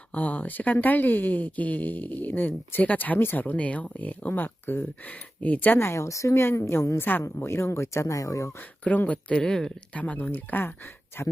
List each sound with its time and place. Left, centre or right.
0.1 s a woman's voice: left
5.4 s a woman's voice: left
5.7 s a woman's voice: left
6.4 s speech: left
8.9 s speech: centre
9.9 s speech: left
10.3 s a woman's voice: left